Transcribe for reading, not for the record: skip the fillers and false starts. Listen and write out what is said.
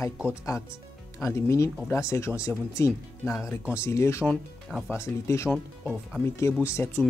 High Court Act, and the meaning of that section 17 na reconciliation and facilitation of amicable settlement.